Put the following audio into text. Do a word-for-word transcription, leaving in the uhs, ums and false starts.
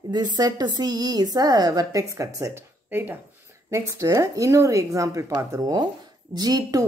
The set C E is a vertex cut set, ரைட்டா? Next இன்னொரு example பார்த்துருவோம். G two.